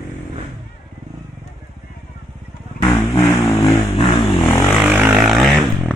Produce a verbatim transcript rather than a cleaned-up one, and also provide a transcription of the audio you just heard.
(no speech)